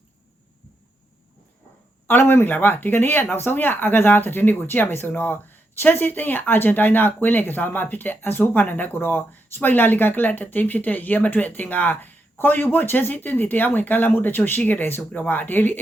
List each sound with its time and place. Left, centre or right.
2.0 s speech: left